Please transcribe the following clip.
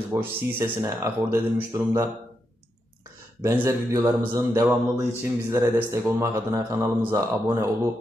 Boş Si sesine akord edilmiş durumda. Benzer videolarımızın devamlılığı için bizlere destek olmak adına kanalımıza abone olup